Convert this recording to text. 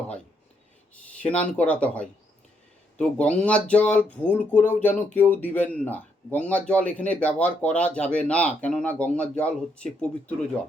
হয়, স্নান করাতে হয়। তো গঙ্গার জল ভুল করেও যেন কেউ দিবেন না। গঙ্গার জল এখানে ব্যবহার করা যাবে না, কেননা গঙ্গার জল হচ্ছে পবিত্র জল।